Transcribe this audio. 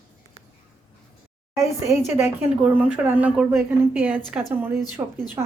Guys, এই যে দেখেন গরুর মাংস রান্না করব। এখানে পেঁয়াজ, কাঁচামরিচ সব কিছু।